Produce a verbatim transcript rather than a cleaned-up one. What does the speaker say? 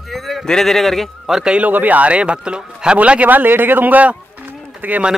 धीरे धीरे करके। और कई लोग अभी आ रहे हैं भक्त लोग। है बोला के बाद लेट है क्या तुमको? के मन।